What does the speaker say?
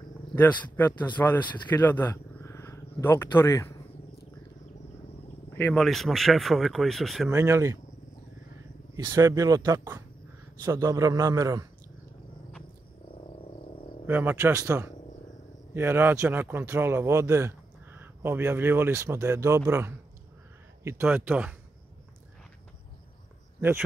10, 15, 20 hiljada, doktori, imali smo šefove koji su se menjali i sve je bilo tako, sa dobrom namerom. Veoma često je rađena kontrola vode, objavljivali smo da je dobro i to je to. Neću